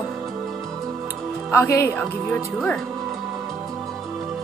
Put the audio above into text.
Okay, I'll give you a tour.